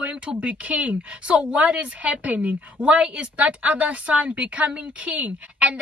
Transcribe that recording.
Going to be king. So what is happening? Why is that other son becoming king? And